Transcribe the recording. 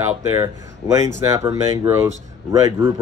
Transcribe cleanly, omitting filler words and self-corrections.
Out there, lane snapper, mangroves, red grouper.